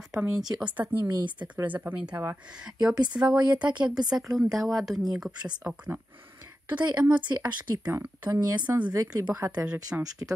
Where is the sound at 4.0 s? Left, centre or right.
Centre.